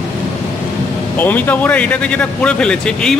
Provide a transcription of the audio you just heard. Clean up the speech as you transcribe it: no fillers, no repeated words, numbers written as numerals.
অমিতাভরা এটাকে যেটা করে ফেলেছে, এই।